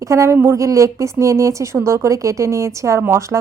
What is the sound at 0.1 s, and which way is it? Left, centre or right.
A woman's voice, right.